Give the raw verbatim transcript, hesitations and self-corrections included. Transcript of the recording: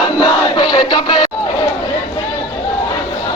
যাবে।